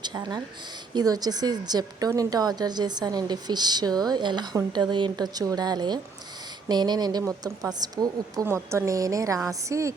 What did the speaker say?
Channel. ఇది వచ్చేసి Zepto నుండి ఆర్డర్ చేశానండి. ఫిష్ ఎలా ఉంటుందో ఏంటో చూడాలి. నేనేనండి మొత్తం పసుపు ఉప్పు మొత్తం నేనే రాసి.